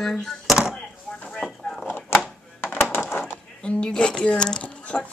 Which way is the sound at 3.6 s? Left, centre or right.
Centre.